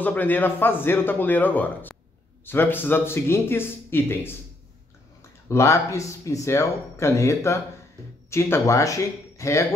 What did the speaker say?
Vamos aprender a fazer o tabuleiro agora. Você vai precisar dos seguintes itens: lápis, pincel, caneta, tinta guache, régua.